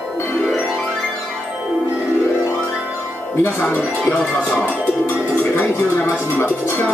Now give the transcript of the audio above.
皆さんようこそ。世界中が待ちに待った。